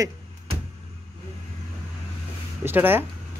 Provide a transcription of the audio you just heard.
Start आया।